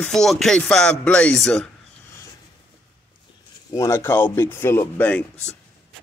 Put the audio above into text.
Ford K5 Blazer. One I call Big Philip Banks.